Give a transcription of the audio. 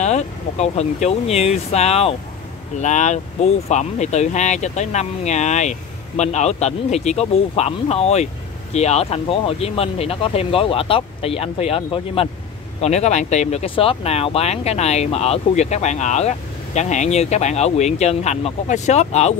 Một câu thần chú như sau là bưu phẩm thì từ 2 cho tới 5 ngày. Mình ở tỉnh thì chỉ có bưu phẩm thôi. Chỉ ở thành phố Hồ Chí Minh thì nó có thêm gói hỏa tốc, tại vì anh Phi ở thành phố Hồ Chí Minh. Còn nếu các bạn tìm được cái shop nào bán cái này mà ở khu vực các bạn ở á, chẳng hạn như các bạn ở huyện Chơn Thành mà có cái shop ở.